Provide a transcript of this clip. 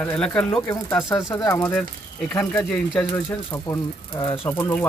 এলাকার লোক এবং তার সাথে সাথে আমাদের এখানকার যে ইনচার্জ রয়েছেন স্বপনবাবু।